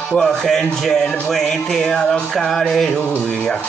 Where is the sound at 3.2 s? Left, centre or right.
Centre.